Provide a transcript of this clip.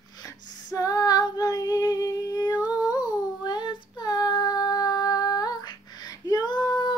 Softly you whisper, you.